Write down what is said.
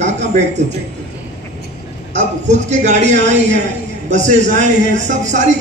कहाँ कहाँ बैठते थे। अब खुद की गाड़ियां आई हैं, बसेज आए हैं, सब सारी।